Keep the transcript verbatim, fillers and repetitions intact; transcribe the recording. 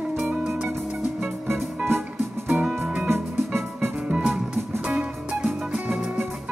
(no speech)